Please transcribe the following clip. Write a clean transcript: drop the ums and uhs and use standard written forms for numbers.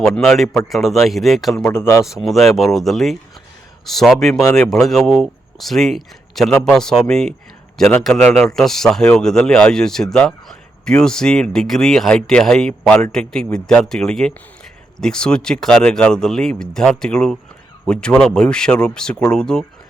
ಹೊನ್ನಾಳಿ ಪಟ್ಟಣದ ಹಿರೇಕಲ್ಮಠದ ಸಮುದಾಯ ಭವನದಲ್ಲಿ ಸ್ವಾಭಿಮಾನಿ ಬಳಗವು ಶ್ರೀ ಚನ್ನಪ್ಪ ಸ್ವಾಮಿ ಜನಕಲ್ಯಾಣ ಟ್ರಸ್ಟ್ ಸಹಯೋಗದಲ್ಲಿ ಆಯೋಜಿಸಿದ್ದ PUC, degree, ITI, polytechnic ವಿದ್ಯಾರ್ಥಿಗಳಿಗೆ ದಿಕ್ಸೂಚಿ ಕಾರ್ಯಾಗಾರದಲ್ಲಿ ವಿದ್ಯಾರ್ಥಿಗಳು ಉಜ್ವಲ ಭವಿಷ್ಯ ರೂಪಿಸಿಕೊಳ್ಳುವುದು.